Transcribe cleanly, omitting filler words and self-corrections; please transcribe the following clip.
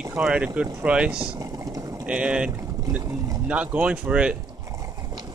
Car at a good price and not going for it.